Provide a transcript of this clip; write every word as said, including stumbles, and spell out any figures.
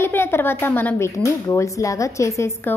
కలిపిన తర్వాత మనం వీటిని రోల్స్ లాగా చేసేసుకోవాలి.